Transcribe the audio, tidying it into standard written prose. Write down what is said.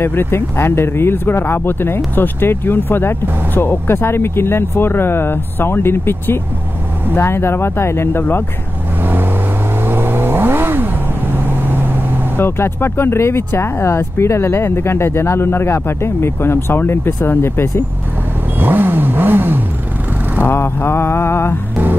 Everything. And reels కూడా రాబోతున్నాయి. So stay tune for that. So ఒక్కసారి మీకు ఇన్లైన్ 4 సౌండ్ వినిపించి దాని తర్వాత I end the vlog. So clutch పట్టుకొని రేవ్ ఇచ్చా, స్పీడ్ వెళ్ళలే ఎందుకంటే జనాలు ఉన్నారు కాబట్టి మీకు కొంచెం సౌండ్ వినిపిస్తుంది అని చెప్పేసి. ఆహా.